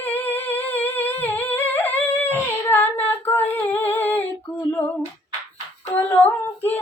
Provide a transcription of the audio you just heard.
রানা কহে কুল কলঙ্কিনী।